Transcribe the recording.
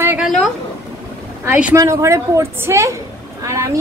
হয়ে গেল, আয়ুষ্মান ও ঘরে পড়ছে, আর আমি।